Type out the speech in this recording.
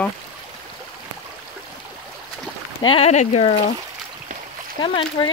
That a girl. Come on, we're